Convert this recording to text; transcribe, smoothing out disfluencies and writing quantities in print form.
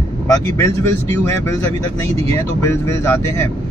बाकी bills Wills due हैं, bills अभी तक नहीं दिए हैं, तो बिल्स विल्स आते हैं।